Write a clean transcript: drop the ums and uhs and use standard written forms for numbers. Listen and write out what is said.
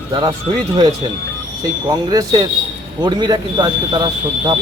যারা শহীদ হয়েছেন সেই কংগ্রেসের কর্মীরা কিন্তু আজকে তারা শ্রদ্ধা।